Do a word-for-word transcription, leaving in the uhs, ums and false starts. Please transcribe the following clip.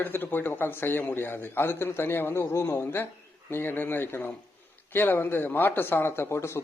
எடுத்துகிட்டு போயிட்டு உட்காந்து செய்ய முடியாது. அதுக்குன்னு தனியாக வந்து ஒரு ரூமை வந்து நீங்கள் நிர்ணயிக்கணும். கீழே வந்து மாட்டு சாணத்தை போட்டு சுத்தம்.